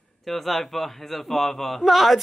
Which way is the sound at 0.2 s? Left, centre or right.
Centre.